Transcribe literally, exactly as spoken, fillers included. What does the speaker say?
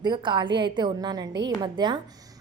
కొద్దిగా ఖాళీ అయితే ఉన్నానండి ఈ మధ్య.